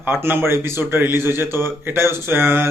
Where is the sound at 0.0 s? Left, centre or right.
Right.